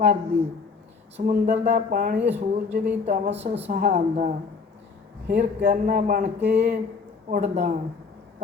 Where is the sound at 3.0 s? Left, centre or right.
Right.